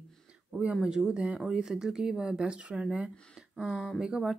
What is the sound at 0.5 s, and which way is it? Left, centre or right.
Speech, centre.